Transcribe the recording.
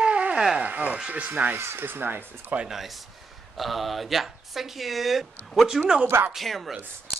Yeah! Oh, it's nice. It's nice. It's quite nice. Yeah. Thank you. What you know about cameras?